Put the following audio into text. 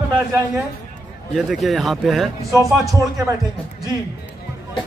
बैठ जाएंगे। ये देखिए यहाँ पे है, सोफा छोड़ के बैठेंगे जी।